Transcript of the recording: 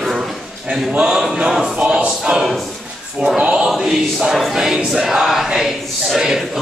And love no false oath, for all these are things that I hate, saith the